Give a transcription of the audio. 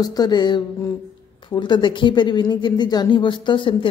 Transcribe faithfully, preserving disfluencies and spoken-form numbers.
ପୋସ୍ତରେ ଫୁଲ୍ ତ ଦେଖେଇ ପାରିବିନି, ଯେମିତି ଜହ୍ନି ପୋସ୍ତ ସେମିତି।